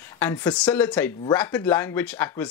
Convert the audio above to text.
And facilitate rapid language acquisition.